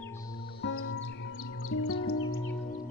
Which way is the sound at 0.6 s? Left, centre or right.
Left.